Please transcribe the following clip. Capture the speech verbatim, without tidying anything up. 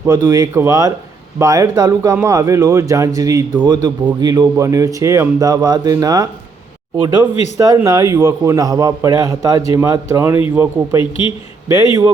વધુ એકવાર બાયડ તાલુકામાં આવેલો ઝાંઝરી ધોધ ભોગીલો બન્યો છે. અમદાવાદના ઓઢવ વિસ્તારના યુવકો નહાવા પડ્યા હતા, જેમાં ત્રણ યુવકો પૈકી બે યુવકો.